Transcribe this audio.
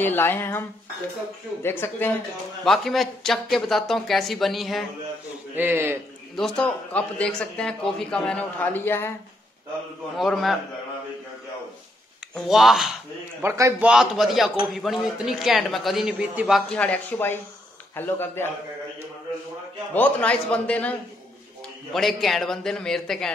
ये लाए हैं हम, देख सकते हैं। बाकी मैं चख के बताता हूँ कैसी बनी है। दोस्तों, कप देख सकते हैं, कॉफी का मैंने उठा लिया है और मैं, वाह, बड़का ही बहुत बढ़िया कॉफी बनी हुई, इतनी घैंट मैं कदी नहीं पीती। बाकी साढ़े अक्षु भाई हेलो कर दिया, बहुत नाइस बंदे न, बड़े घैंट बंदे न, मेरे ते घैंट।